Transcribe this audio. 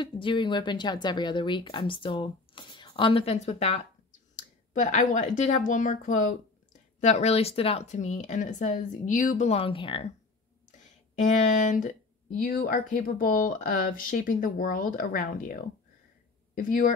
Doing WIP and chats every other week, I'm still on the fence with that. But I did have one more quote that really stood out to me, and it says, "You belong here, and you are capable of shaping the world around you. If you are